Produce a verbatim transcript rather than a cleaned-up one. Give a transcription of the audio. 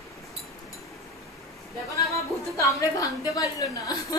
দেখো না, আমার ভুতু কামড়ে ভাঙতে পারলো না।